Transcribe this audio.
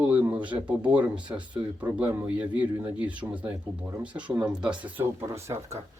Коли ми вже поборемося з цією проблемою, я вірю і надіюсь, що ми з нею поборемося, що нам вдасться цього поросятка.